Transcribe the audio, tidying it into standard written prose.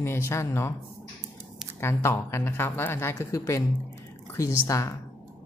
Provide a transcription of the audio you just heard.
Combination เนาะ การต่อกันนะครับ แล้วอันนั้นก็คือเป็น Queen Star.